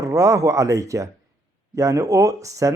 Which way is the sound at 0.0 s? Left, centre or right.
Right.